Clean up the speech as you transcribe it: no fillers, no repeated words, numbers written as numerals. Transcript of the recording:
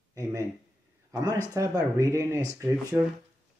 Amen. I'm going to start by reading a scripture.